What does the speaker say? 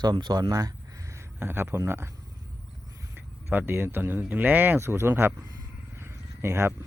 ซ้อมสอนมา ครับผมเนาะ สวัสดีตอนแรงสู่ชนครับ นี่ครับ